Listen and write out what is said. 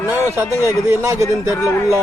என்ன சத்தம் கேக்குது, என்ன ஆகுதுன்னு தெரியல உள்ள.